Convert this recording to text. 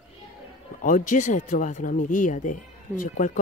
Oggi se ne è trovata una miriade, c'è qualcosa.